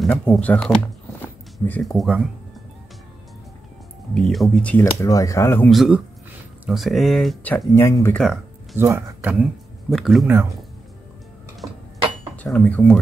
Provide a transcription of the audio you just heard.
Nắp hộp ra không? Mình sẽ cố gắng. Vì OBT là cái loài khá là hung dữ, nó sẽ chạy nhanh với cả dọa cắn bất cứ lúc nào. Chắc là mình không mở.